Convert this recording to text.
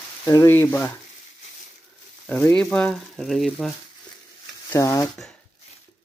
Рыба. Рыба, рыба. Так.